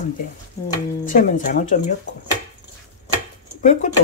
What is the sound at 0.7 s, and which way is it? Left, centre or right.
Speech, left.